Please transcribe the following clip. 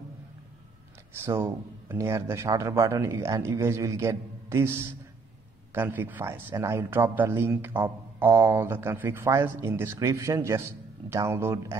So near the shutter button, and you guys will get this config files, and I will drop the link of all the config files in description. Just download.